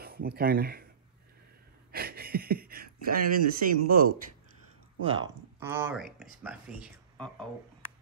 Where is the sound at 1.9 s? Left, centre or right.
Right.